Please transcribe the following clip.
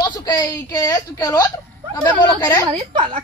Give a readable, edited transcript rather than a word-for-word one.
Que esto, que el otro. A ver, vos lo querés.